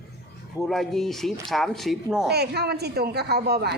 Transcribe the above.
ผู้ละ 20 30 เนาะ เลขเฮามันสิตรงกับเขาบ่บาด